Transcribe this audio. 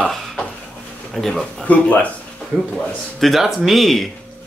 I give up. Poop less. Poop less. Dude, that's me.